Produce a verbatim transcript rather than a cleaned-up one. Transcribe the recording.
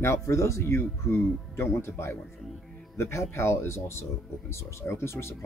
Now, for those of you who don't want to buy one from me, the PadPal is also open source. I open source the